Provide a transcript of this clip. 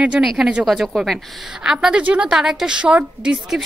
জন্য এখানে যোগাযোগ করবেন। আপনাদের জন্য তারা একটা শর্ট ডিসক্রিপশন।